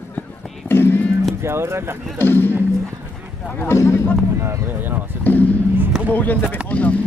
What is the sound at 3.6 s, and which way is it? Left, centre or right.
Speech, left.